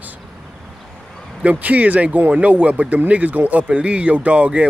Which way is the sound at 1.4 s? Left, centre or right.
Right.